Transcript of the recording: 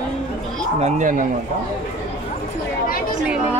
నంది అన్నమాట.